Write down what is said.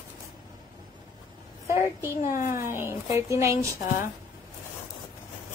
39. 39 siya.